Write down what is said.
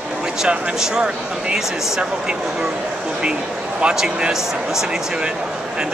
Which I'm sure amazes several people who will be watching this and listening to it. And